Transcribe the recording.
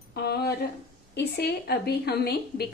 और इसे अभी हमें